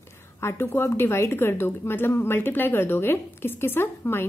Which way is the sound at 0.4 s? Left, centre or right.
Left.